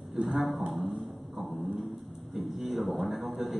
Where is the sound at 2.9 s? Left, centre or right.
Centre.